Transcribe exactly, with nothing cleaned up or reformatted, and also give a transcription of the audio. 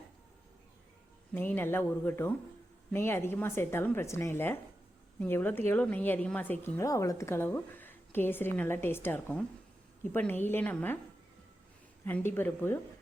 நெய் நல்லா உருகட்டும். நெய் அதிகமாக சேர்த்தாலும் பிரச்சனை இல்லை. நீங்கள் எவ்வளோத்துக்கு எவ்வளோ நெய் அதிகமாக சேர்க்கிங்களோ அவ்வளோத்துக்கு அளவு கேசரி நல்லா டேஸ்ட்டாக இருக்கும். இப்போ நெய்யிலே நம்ம அண்டிப்பருப்பு.